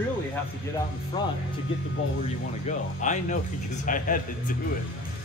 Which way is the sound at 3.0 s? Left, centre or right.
Left.